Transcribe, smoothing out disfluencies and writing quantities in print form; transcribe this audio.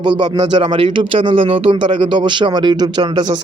বলবো, আপনারা যারা আমার ইউটিউব চ্যানেলে নতুন তারা কিন্তু অবশ্যই আমার ইউটিউব চ্যানেলটা